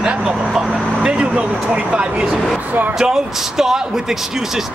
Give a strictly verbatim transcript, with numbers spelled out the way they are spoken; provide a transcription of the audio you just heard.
That motherfucker. Then you'll know what twenty-five years is. Sorry. Don't start with excuses.